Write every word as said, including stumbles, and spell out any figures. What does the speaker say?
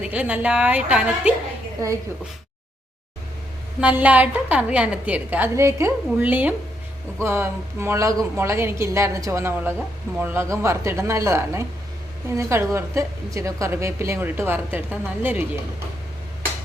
നല്ലതായിട്ട് അനത്തി കഴിക്കൂ. നല്ലതായിട്ട് കറി അനത്തിയെടുക്കുക. അതിലേക്ക് ഉള്ളിയും മുളകും, മുളക് എനിക്കില്ലായിരുന്നു, ചുവന്ന മുളക്, മുളകും വറുത്തിടുന്നത് നല്ലതാണ്. ഇന്ന് കടുക് വറുത്ത് ഇച്ചിരി കറിവേപ്പിലയും കൂടി ഇട്ട് വറുത്തെടുത്താൽ നല്ല രുചിയാണ്.